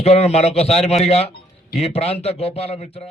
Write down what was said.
మరొకసారి మరిగా ఈ ప్రాంత గోపాలమిత్ర.